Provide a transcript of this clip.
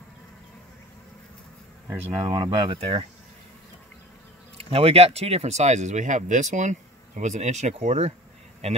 There's another one above it there. Now we've got two different sizes. We have this one, it was 1.25 inches, and